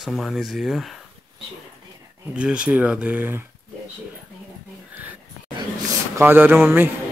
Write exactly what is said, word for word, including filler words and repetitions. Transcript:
सामान is here. जय श्री राधे। कहाँ जा रहे हो मम्मी?